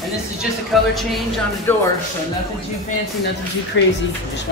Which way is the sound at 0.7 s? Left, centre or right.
Centre.